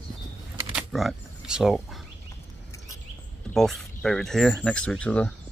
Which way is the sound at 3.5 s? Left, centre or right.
Centre.